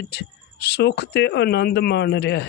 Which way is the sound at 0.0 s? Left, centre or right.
Left.